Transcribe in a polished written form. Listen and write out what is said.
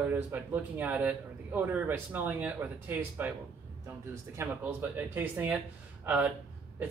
It is by looking at it, or the odor by smelling it, or the taste by, well, don't do this to chemicals, but tasting it.